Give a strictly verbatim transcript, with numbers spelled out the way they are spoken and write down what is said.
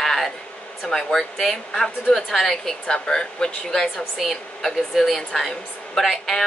Add to my work day. I have to do a tie-dye cake topper, which you guys have seen a gazillion times, but I am